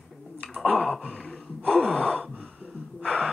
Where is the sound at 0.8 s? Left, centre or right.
Centre.